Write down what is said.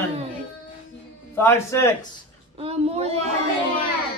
5, 6. More than.